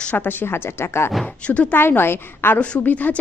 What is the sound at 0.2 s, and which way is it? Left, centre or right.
Speech, left.